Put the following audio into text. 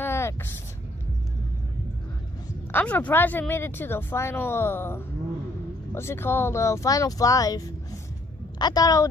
Next. I'm surprised they made it to the final, what's it called? Final five. I thought I would.